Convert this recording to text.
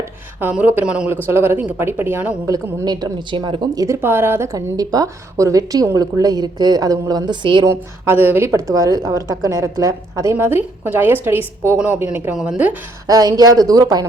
முருகப்பெருமான் உங்களுக்கு சொல்ல வர்றது, இங்கே படிப்படியான உங்களுக்கு முன்னேற்றம் நிச்சயமாக இருக்கும். எதிர்பாராத கண்டிப்பாக ஒரு வெற்றி உங்களுக்குள்ளே இருக்குது. அது உங்களை வந்து சேரும். அது வெளிப்படுத்துவார் அவர் தக்க நேரத்தில். அதே மாதிரி கொஞ்சம் ஹையர் ஸ்டடீஸ் போகணும் அப்படின்னு நினைக்கிறவங்க வந்து எங்கேயாவது தூர பயணம்.